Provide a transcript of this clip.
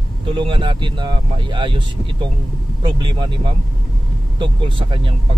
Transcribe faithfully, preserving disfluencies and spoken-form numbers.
Tulungan natin na maiayos itong problema ni ma'am tungkol sa kanyang pag